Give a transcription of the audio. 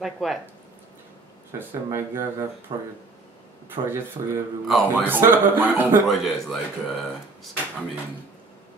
Like what? So I said my girls have project for you every week. Oh, my own projects. Like, I mean,